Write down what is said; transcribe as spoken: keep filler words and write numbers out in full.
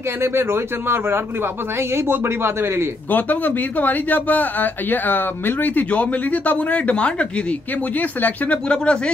कहने पे रोहित शर्मा और विराट कोहली वापस आए, यही बहुत बड़ी बात है मेरे लिए। गौतम गंभीर को हमारी जब ये आ, मिल रही थी, जॉब मिल रही थी, तब उन्होंने डिमांड रखी थी कि मुझे सिलेक्शन में पूरा पूरा से।